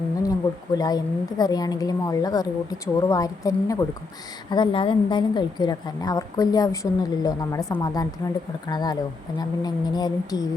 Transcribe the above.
ഞാൻ കൊടുക്കില്ല. എന്ത് കറിയാണെങ്കിലും ഉള്ള കറി കൂട്ടി ചോറ് വാരി തന്നെ കൊടുക്കും. അതല്ലാതെ എന്തായാലും കഴിക്കില്ല. കാരണം അവർക്ക് വലിയ ആവശ്യമൊന്നുമില്ലല്ലോ, നമ്മുടെ സമാധാനത്തിന് വേണ്ടി കൊടുക്കണതാലോ. അപ്പം ഞാൻ പിന്നെ എങ്ങനെയായാലും TV.